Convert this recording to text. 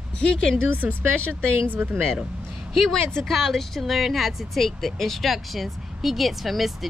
He can do some special things with metal. He went to college to learn how to take the instructions he gets from Mr.